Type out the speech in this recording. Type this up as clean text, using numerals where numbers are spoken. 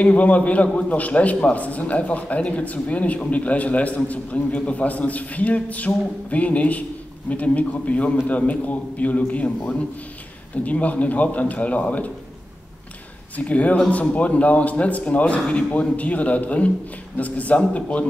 Regenwürmer weder gut noch schlecht macht. Sie sind einfach einige zu wenig, um die gleiche Leistung zu bringen. Wir befassen uns viel zu wenig mit dem Mikrobiom, mit der Mikrobiologie im Boden, denn die machen den Hauptanteil der Arbeit. Sie gehören zum Bodennahrungsnetz, genauso wie die Bodentiere da drin. Und das gesamte Boden.